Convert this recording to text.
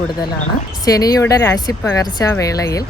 കൂടുതലാണ്. ശനിയുടെ രാശി പകർച്ചാ വേളയിൽ.